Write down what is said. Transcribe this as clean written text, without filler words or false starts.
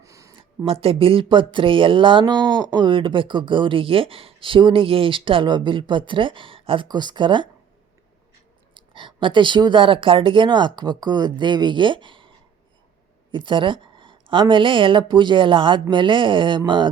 ಮತ್ತು ಬಿಲ್ಪತ್ರೆ ಎಲ್ಲನೂ ಇಡಬೇಕು ಗೌರಿಗೆ. ಶಿವನಿಗೆ ಇಷ್ಟ ಅಲ್ವ ಬಿಲ್ಪತ್ರೆ, ಅದಕ್ಕೋಸ್ಕರ. ಮತ್ತು ಶಿವದಾರ ಕರಡಿಗೆನೂ ಹಾಕಬೇಕು ದೇವಿಗೆ ಈ ಥರ. ಆಮೇಲೆ ಎಲ್ಲ ಪೂಜೆ ಎಲ್ಲ ಆದಮೇಲೆ.